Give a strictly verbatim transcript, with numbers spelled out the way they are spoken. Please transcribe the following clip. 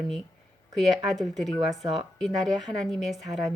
그의 아들들이 와서 이날에 하나님의 사람이.